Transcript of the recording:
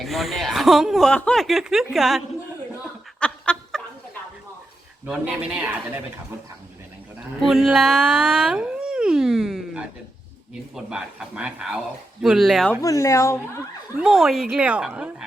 นนท์เนี่ย ของหัวห้อยก็คือกัน นนท์เนี่ยไม่แน่อาจจะได้ไปขับรถถังอยู่ในนั้นก็ได้ ปุ่นละ อาจจะเห็นบทบาทขับม้าขาว ปุ่นแล้วปุ่นแล้วโมอีกแล้ว ขับรถถัง